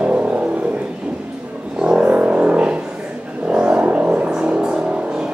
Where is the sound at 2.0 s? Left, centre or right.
Right.